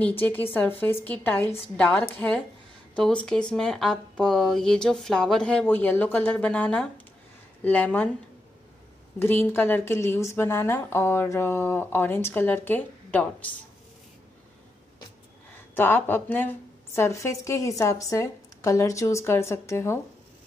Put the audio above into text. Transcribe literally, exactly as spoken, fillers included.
नीचे की सरफेस की टाइल्स डार्क है तो उस केस में आप ये जो फ्लावर है वो येलो कलर बनाना, lemon green colour के लीव्स बनाना और ऑरेंज कलर के डॉट्स। तो आप अपने सरफेस के हिसाब से कलर चूज़ कर सकते हो।